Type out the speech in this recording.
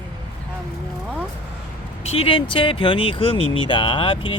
다음요. 피렌체 변이금입니다.